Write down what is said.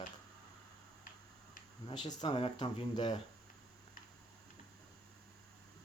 No ja się zastanawiam, jak tą windę.